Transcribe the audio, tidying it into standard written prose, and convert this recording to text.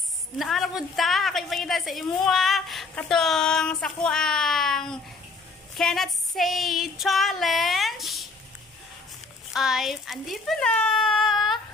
Naara pud ta ako ipakita sa imuha katong sa kuang cannot say challenge. Ay, andito na.